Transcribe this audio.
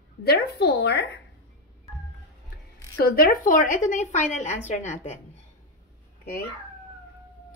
Therefore, ito na yung final answer natin. Okay?